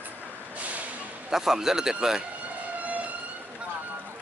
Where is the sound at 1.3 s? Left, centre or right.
Centre.